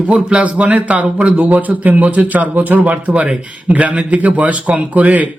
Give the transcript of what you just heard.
4+ মানে তার উপরে 2 বছর, 3 বছর, 4 বছর বাড়তে পারে। গ্রামের দিকে বয়স কম করে।